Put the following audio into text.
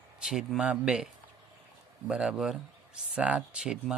છેદમાં 2 બરાબર 7 છેદમાં.